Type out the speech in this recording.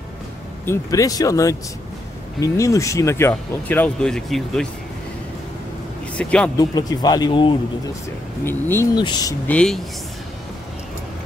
Impressionante. Menino China aqui, ó. Vamos tirar os dois aqui, os dois. Isso aqui é uma dupla que vale ouro, meu Deus do céu. Menino chinês.